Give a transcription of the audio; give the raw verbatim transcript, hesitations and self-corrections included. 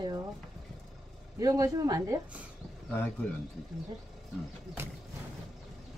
이런 거 심으면 안 돼요? 아, 그건 안 돼. 안 돼? 응.